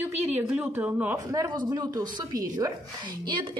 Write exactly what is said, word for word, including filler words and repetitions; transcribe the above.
Superior gluteal nerve, nervus gluteus superior. It